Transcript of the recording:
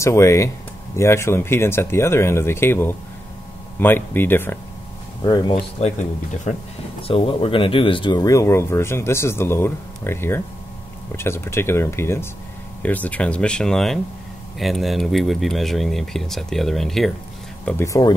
Away, the actual impedance at the other end of the cable might be different. Very most likely will be different. So what we're going to do is do a real world version. This is the load right here, which has a particular impedance. Here's the transmission line, and then we would be measuring the impedance at the other end here. But before we